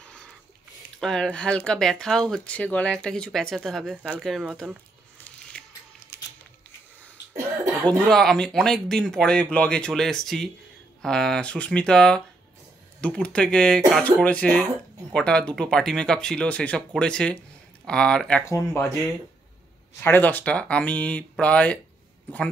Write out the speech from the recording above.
আর হালকা ব্যথাও হচ্ছে, গলায় একটা কিছু পেঁচাতে হবে কালকের মতন। বন্ধুরা, আমি অনেক দিন পরে ব্লগে চলে এসেছি। সুস্মিতা দুপুর থেকে কাজ করেছে, কটা দুটো পার্টি মেকআপ ছিল সেই সব করেছে। আর এখন বাজে 10:30। আমি প্রায় ঘন্টা।